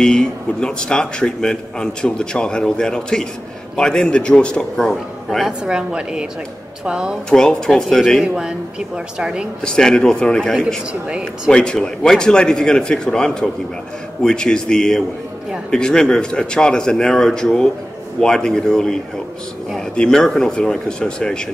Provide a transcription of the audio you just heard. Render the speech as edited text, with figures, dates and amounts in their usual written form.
We would not start treatment until the child had all the adult teeth. By then, the jaw stopped growing, right? And that's around what age? Like 12? 12, 12, 13. That's usually when people are starting. The standard orthodontic age. I think it's too late. Too. Way too late. Way too late if you're going to fix what I'm talking about, which is the airway. Yeah. Because remember, if a child has a narrow jaw, widening it early helps. Yeah. The American Orthodontic Association